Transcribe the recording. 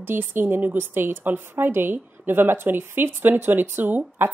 This in Enugu State on Friday, November 25, 2022, at